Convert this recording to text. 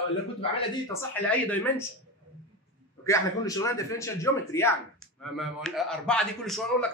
اللي كنت بعملها دي تصح لأي dimension. Okay، إحنا كل شغلنا differential geometry يعني، ما أربعة دي كل شوية نقول لك.